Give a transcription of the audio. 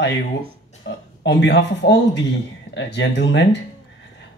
On behalf of all the gentlemen,